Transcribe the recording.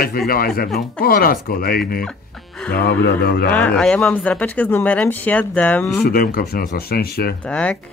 Wygrałaś ze mną po raz kolejny. Dobra, dobra. A ja mam zdrapeczkę z numerem 7. Siódemka przyniosła szczęście. Tak.